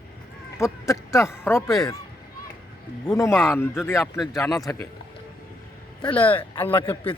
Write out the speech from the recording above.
প্রত্যেকটা হরফের গুণমান যদি আপনি জানা থাকে, তাহলে আল্লাহকে পেতে।